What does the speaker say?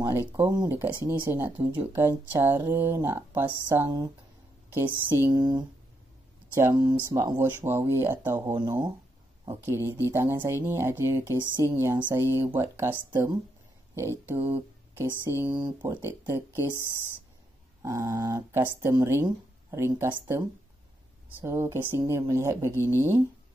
Assalamualaikum. Dekat sini saya nak tunjukkan cara nak pasang casing jam smartwatch Huawei atau Honor. Okey, di tangan saya ni ada casing yang saya buat custom, iaitu casing protector case custom ring custom. So casing ni melihat begini.